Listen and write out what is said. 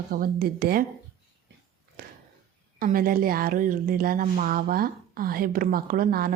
ಬಂದಿದ್ದೆ. ಆಮೇಲೆ ಅಲ್ಲಿ ಯಾರೂ ಇರಲಿಲ್ಲ. ನಮ್ಮ ಮಾವ, ಇಬ್ಬರು ಮಕ್ಕಳು, ನಾನು.